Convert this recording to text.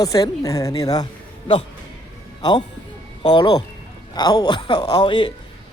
ซ็นต์ นี่นะ เนาะ เอา ผ่อโล เอาอีก